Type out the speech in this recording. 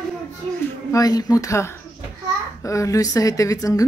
Վայ, մութ է։ Լույսը հետևից ընկնում։